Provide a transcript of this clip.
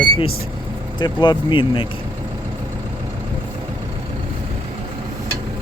Якийсь теплообмінник.